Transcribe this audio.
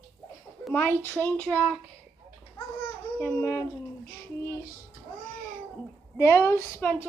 My train track and mountain trees. There's Spencer.